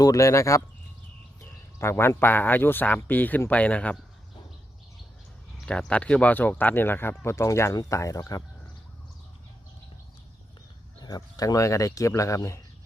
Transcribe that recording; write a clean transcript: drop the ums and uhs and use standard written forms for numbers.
รูดเลยนะครับ ผักหวานป่าอายุ 3 ปีขึ้นไปนะครับ กะตัดคือเบาโศกตัดนี่แหละครับบ่ต้องย่านมันตายหรอกครับ ครับจังน้อยก็ได้เก็บแล้วครับนี่